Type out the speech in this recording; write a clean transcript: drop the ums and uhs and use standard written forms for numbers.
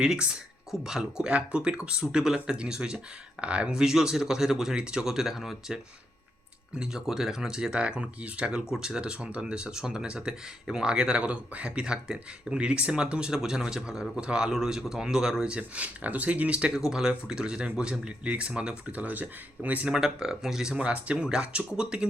Lyrics খুব ভালো, খুব অ্যাপ্রোপ্রিয়েট, খুব সুটেবল একটা জিনিস হয়েছে। এবং ভিজুয়ালসের কথা যেটা বলছেন, ঋত্বিক চক্রবর্তী দেখানো হচ্ছে, ঋত্বিক চক্রবর্তী দেখানো হচ্ছে যে তারা এখন কী স্ট্রাগল করছে তাদের সন্তানের সাথে, এবং আগে তারা কত হ্যাপি থাকতেন, এবং লিরিক্সের মাধ্যমে সেটা বোঝানো হয়েছে ভালোভাবে, কোথাও আলো রয়েছে, কোথাও অন্ধকার রয়েছে। তো সেই জিনিসটাকে খুব ভালোভাবে ফুটিয়ে তুলেছে, যেটা আমি বলছিলাম লিরিক্সের মাধ্যমে ফুটিয়ে তোলা হয়েছে। এবং এই সিনেমাটা 25 ডিসেম্বর আসছে। এবং রাজ চক্রবর্তী কিন্তু।